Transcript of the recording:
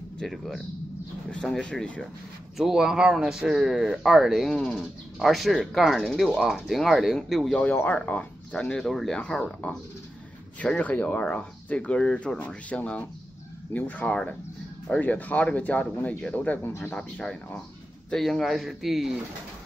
这只鸽子就上电视的靴，足环号呢是2024-06啊，0206112啊，咱这都是连号的啊，全是黑脚盖啊。这鸽子做种是相当牛叉的，而且他这个家族呢也都在工棚打比赛呢啊。这应该是第。